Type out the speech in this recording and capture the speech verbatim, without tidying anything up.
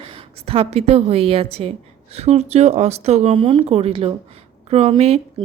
স্থাপিত হইয়াছে। সূর্য অস্তগমন করিল। ক্রমে।